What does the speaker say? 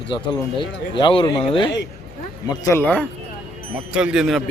జతలు ఉన్నాయి. యా ఊరు మనది? మక్తల్లా? మక్తల్ చెందిన.